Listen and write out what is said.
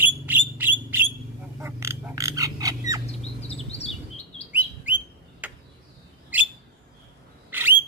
(no speech)